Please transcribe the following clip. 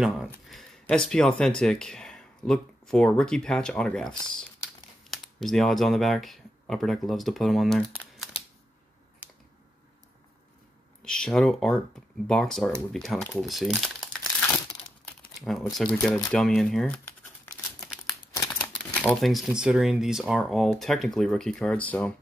On. SP Authentic. Look for rookie patch autographs. Here's the odds on the back. Upper Deck loves to put them on there. Shadow art box art would be kind of cool to see. Well, it looks like we got a dummy in here. All things considering, these are all technically rookie cards, so.